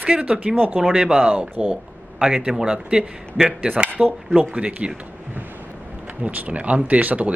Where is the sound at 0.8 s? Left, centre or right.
Centre.